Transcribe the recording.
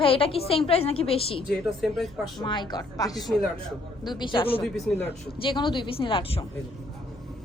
ভাই, এটা কি সেম প্রাইস নাকি বেশি? যে এটা সেম প্রাইস 500। মাই গড, 500। দুই পিস নিলে 800। দুই পিস 800। যে কোনো দুই পিস নিলে 800। যে কোনো দুই পিস নিলে 800। এই যে।